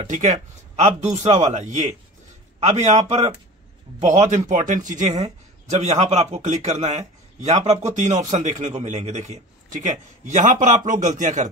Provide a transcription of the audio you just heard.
ठीक है। अब दूसरा वाला ये, अब यहां पर बहुत इंपॉर्टेंट चीजें हैं। जब यहां पर आपको क्लिक करना है, यहां पर आपको तीन ऑप्शन देखने को मिलेंगे, देखिए, ठीक है। यहां पर आप लोग गलतियां करते